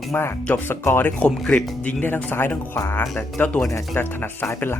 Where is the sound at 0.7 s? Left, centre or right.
Left.